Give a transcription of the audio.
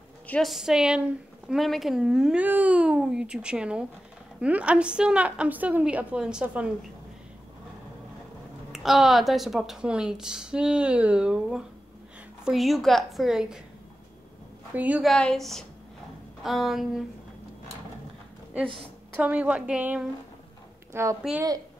Just saying, I'm gonna make a new YouTube channel. I'm still gonna be uploading stuff on Dinosaur Pop 22 for you guys. Just tell me what game I'll beat it.